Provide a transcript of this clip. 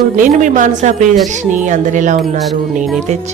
నేను మీ మానస ప్రియదర్శిని. అందరు ఎలా ఉన్నారు? నేనైతే